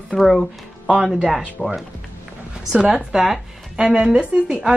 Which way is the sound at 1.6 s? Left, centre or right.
Centre.